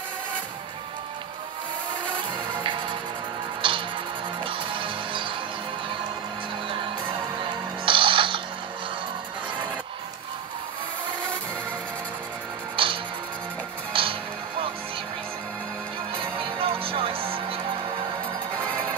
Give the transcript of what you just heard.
You to learn some manners. You won't see reason. You leave me no choice.